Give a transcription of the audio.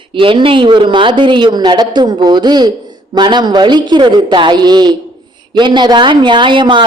என்னை ஒரு மாதிரியும் நடத்தும் போது மனம் வலிக்கிறது தாயே. என்னதான் நியாயமாக.